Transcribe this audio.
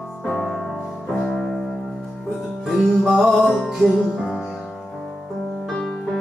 With the Pinball King.